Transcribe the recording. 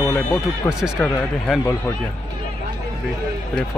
वाले बहुत कोशिश कर रहा है, अभी हैंडबॉल हो गया। अभी।